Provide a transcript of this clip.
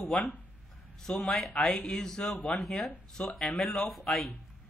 1. So my I is 1 here. So ml of I.